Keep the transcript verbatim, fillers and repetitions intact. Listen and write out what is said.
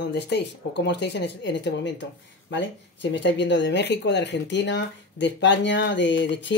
Donde estéis o cómo estéis en, es, en este momento, ¿vale? Si me estáis viendo de México, de Argentina, de España, de, de Chile.